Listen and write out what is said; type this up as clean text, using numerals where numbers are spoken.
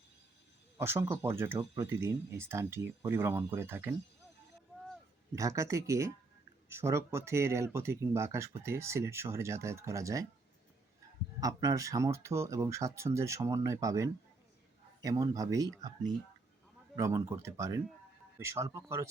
অসংখ্য পর্যটক প্রতিদিন এই স্থানটি পরিভ্রমণ করে থাকেন। ঢাকা থেকে সড়ক পথে, রেলপথে কিংবা আকাশপথে সিলেট শহরে যাতায়াত করা যায়। আপনার সামর্থ্য এবং স্বাচ্ছন্দ্যের সমন্বয় পাবেন এমনভাবেই আপনি ভ্রমণ করতে পারেন। স্বল্প খরচ।